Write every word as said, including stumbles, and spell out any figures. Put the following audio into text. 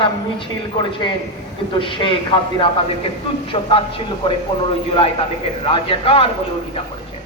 মিছিল করেছেন, কিন্তু শেখ হাসিনা তাদেরকে তুচ্ছ তাচ্ছিল্য করে পনেরোই জুলাই তাদেরকে রাজাকার বলে অভিহিত করেছেন।